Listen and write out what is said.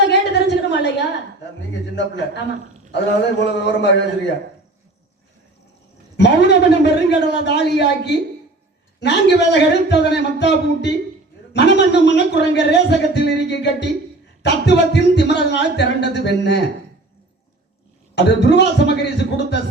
கேட்டு தெரிஞ்சுக்கணுமா இல்லையா? நீங்க சின்ன பிள்ளை. ஆமா. அதனாலதான் இவ்வளவு விவரமா பேசுறீங்க. மௌனம் எனும் பெருங்கடலை தாலியாக்கி நான்கு வேத கருத்ததனை மத்தா பூட்டி மனமண்ணும் மனக்குரங்க ரேசகத்தில் இருக்க கட்டி தத்துவத்தின் திமிரனால் திரண்டது வெண்ண. அது துர்வாச மகரிஷி கொடுத்த.